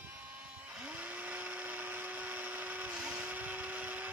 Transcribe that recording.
(no speech)